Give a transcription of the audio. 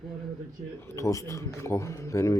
Tost benim.